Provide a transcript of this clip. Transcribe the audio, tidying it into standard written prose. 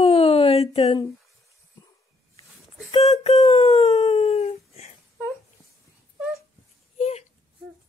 Вот он. Ку-ку.